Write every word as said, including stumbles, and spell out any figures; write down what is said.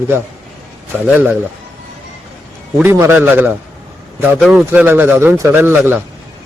मुलगा चालायला लागला, उडी मारायला लागला, दादरून उतरायला लागला, दादरून चढायला लागला.